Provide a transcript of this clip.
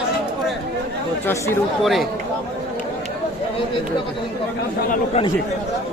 85-র উপরে।